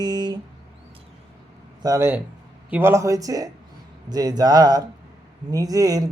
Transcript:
তাহলে কি বলা হয়েছে যে যার নিজের